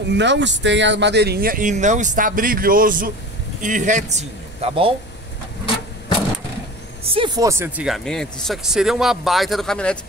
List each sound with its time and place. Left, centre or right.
0.1 s a man's voice: right
7.1 s speech: centre